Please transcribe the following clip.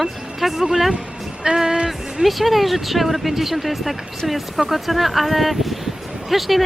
Tak w ogóle, mi się wydaje, że 3,50 euro to jest tak w sumie spoko cena, ale też nie.